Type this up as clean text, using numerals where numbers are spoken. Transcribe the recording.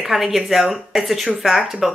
It kind of gives out. It's a true fact about